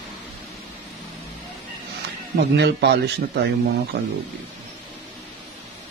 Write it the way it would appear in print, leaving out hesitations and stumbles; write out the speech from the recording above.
Mag-nail polish na tayo mga kalugit.